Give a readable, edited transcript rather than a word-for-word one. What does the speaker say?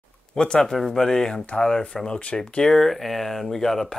What's up, everybody? I'm Tyler from Elkshape Gear, and we got a